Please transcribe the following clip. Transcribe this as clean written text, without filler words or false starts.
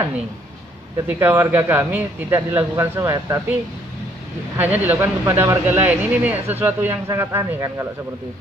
Aneh ketika warga kami tidak dilakukan swab, tapi hanya dilakukan kepada warga lain. Ini nih sesuatu yang sangat aneh kan kalau seperti itu.